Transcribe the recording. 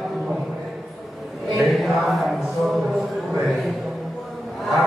Tu nombre. Venga a nosotros tu reino.